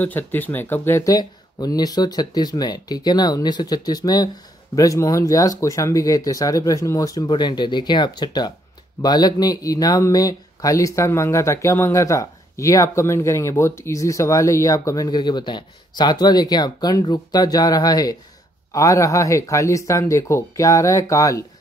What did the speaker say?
1936 में। कब गए थे? 1936 में, ठीक है ना। 1936 में ब्रजमोहन व्यास कौशाम्बी गए थे। सारे प्रश्न मोस्ट इंपोर्टेंट है। देखें आप छठा, बालक ने इनाम में खाली स्थान मांगा था, क्या मांगा था? ये आप कमेंट करेंगे, बहुत इजी सवाल है, ये आप कमेंट करके बताएं। सातवां देखें आप, कर्ण रुकता जा रहा है, आ रहा है, खाली स्थान देखो, क्या आ रहा है? काल।